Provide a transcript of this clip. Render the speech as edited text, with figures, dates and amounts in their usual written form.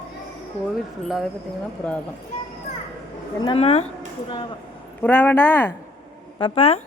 கோவில் ஃபுல்லாகவே பார்த்திங்கன்னா புறா தான். என்னம்மா புறாவாடா பாப்பா?